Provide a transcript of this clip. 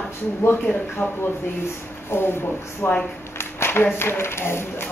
To look at a couple of these old books like Dresser and